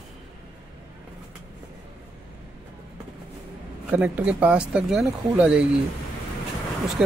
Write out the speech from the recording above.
Connector के पास तक जो है ना खोल आ जाएगी। उसके।